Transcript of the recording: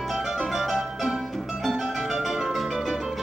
(no speech)